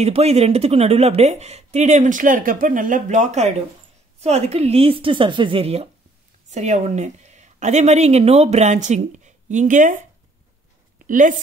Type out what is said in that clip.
இது போய் இது ரெண்டுத்துக்கும் நடுவில் அப்படியே 3 டைமென்ஷனாக இருக்கப்ப நல்லா பிளாக் ஆகிடும். ஸோ அதுக்கு least surface area, சரியா? ஒன்று. அதே மாதிரி இங்கே நோ பிரான்ச்சிங், இங்கே லெஸ்.